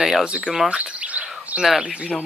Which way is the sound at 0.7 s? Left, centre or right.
Right.